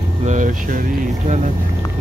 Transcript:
لا شريك لك.